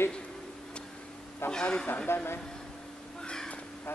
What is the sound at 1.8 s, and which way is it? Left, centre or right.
Speech, left.